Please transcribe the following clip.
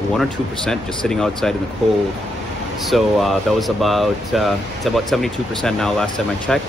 1 or 2% just sitting outside in the cold. So that was about, it's about 72% now last time I checked.